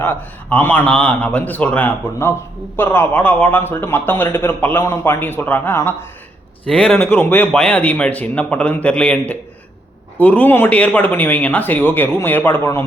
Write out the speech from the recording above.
ஆமாண்ணா நான் வந்து சொல்கிறேன் அப்படின்னா, சூப்பர்ரா வாடா வாடான்னு சொல்லிட்டு மற்றவங்க ரெண்டு பேரும் பல்லவனும் பாண்டியும் சொல்கிறாங்க. ஆனால் சேரனுக்கு ரொம்பவே பயம் அதிகமாகிடுச்சு, என்ன பண்ணுறதுன்னு தெரியலையேன்ட்டு. ஒரு ரூமை மட்டும் ஏற்பாடு பண்ணி வைங்கன்னா சரி ஓகே ரூமை ஏற்பாடு பண்ணணும்.